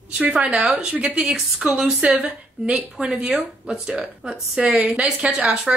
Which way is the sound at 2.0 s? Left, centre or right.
Right.